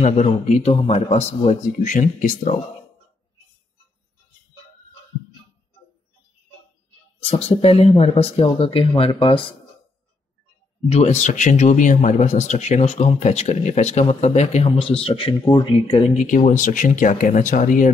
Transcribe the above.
अगर होगी तो हमारे पास वो एग्जीक्यूशन किस तरह होगी। सबसे पहले हमारे पास क्या होगा कि हमारे पास जो इंस्ट्रक्शन, जो भी हमारे पास इंस्ट्रक्शन है उसको हम फेच करेंगे। फेच का मतलब है कि हम उस इंस्ट्रक्शन को रीड करेंगे कि वो इंस्ट्रक्शन क्या कहना चाह रही है।